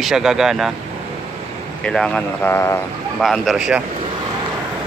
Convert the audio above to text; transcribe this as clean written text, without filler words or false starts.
Siya gagana. Kailangan maandar siya.